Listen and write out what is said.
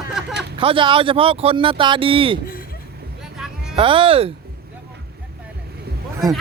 เขาจะเอาเฉพาะคนหน้าตาดี เออ